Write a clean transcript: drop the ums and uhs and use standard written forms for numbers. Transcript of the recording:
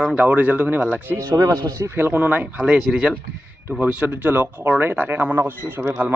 গাঁৱৰ ৰিজাল্টখিনি ভাল লাগছি, চবেই পাছ কৰিছে, ফেইল কোনো নাই, ভালেই হৈছে ৰিজাল্ট। তো ভৱিষ্যত উজ্জ্বল হওক সকলোৰে, তাকে কামনা কৰিছোঁ, চবেই ভাল।